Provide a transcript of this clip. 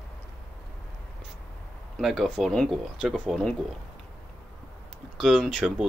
那个火龙果，这个火龙果根全部。